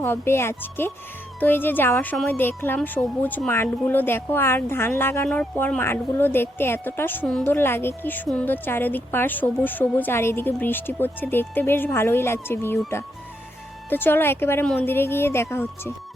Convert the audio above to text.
হবে আজকে। তো এই যে যাওয়ার সময় দেখলাম সবুজ মাঠগুলো দেখো, আর ধান লাগানোর পর মাঠগুলো দেখতে এতটা সুন্দর লাগে, কি সুন্দর চারিদিক পাশ সবুজ সবুজ, আর এদিকে বৃষ্টি পড়ছে, দেখতে বেশ ভালোই লাগছে ভিউটা। তো চলো একেবারে মন্দিরে গিয়ে দেখা হচ্ছে।